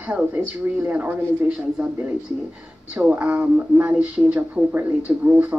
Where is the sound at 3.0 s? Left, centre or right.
Right.